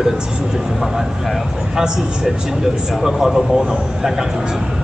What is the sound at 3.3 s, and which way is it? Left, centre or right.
Speech, centre.